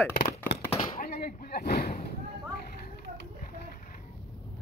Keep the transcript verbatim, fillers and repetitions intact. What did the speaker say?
Ай-яй-яй, блядь.